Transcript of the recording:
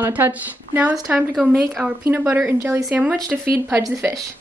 Want to touch? Now it's time to go make our peanut butter and jelly sandwich to feed Pudge the fish.